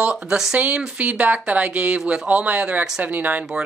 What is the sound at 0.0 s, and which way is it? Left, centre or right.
Speech, right.